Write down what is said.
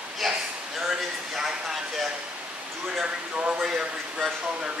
Yes, there it is, the eye contact. Do it every doorway, every threshold, every